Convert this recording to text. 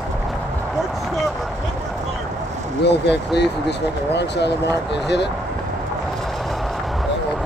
Port starboard, windward mark. Will Van Cleve, who just went the wrong side of the mark and hit it. That will